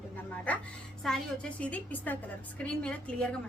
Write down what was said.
అనమాట. శారీ వచ్చేసి ఇది పిస్తా కలర్. స్క్రీన్ మీద క్లియర్గా.